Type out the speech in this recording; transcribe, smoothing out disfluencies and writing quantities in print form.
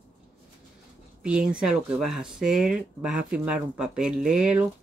Piensa lo que vas a hacer, vas a firmar un papel, léelo.